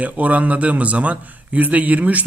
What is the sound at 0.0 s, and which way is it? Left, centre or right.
A man's voice, right.